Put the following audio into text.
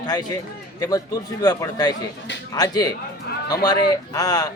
થાય છે, તેમજ તુલસી વિવાહ પણ થાય છે. આજે અમારે આ